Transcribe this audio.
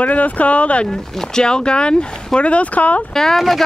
What are those called? A gel gun? What are those called? Oh my